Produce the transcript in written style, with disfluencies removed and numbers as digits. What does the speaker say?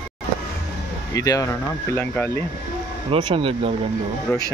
ಇದ್ಯಾವರಣ ಪಿಲ್ಲಂಕ ಅಲ್ಲಿ? ರೋಷನ್ ಜಗ್ದಾರ್ ಗಂಡು. ರೋಷನ್.